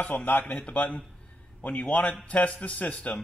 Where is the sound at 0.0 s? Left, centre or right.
Left.